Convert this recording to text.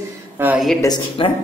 ये डस्ट ना।